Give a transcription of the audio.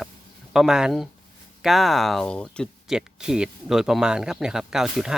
ประมาณ 9.7 ขีดโดยประมาณครับเนี่ยครับ 9.5